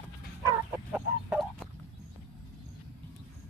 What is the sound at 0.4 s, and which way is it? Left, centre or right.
Bow-wow, centre.